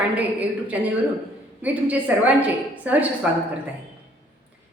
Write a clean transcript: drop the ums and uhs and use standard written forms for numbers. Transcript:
Pande YouTube चॅनेलवरून मी तुमचे सर्वांचे सहर्ष स्वागत करत आहे.